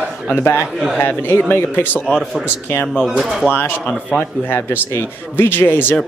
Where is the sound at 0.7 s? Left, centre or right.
Centre.